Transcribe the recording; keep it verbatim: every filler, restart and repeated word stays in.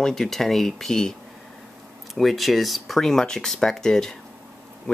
Only do ten eighty p, which is pretty much expected.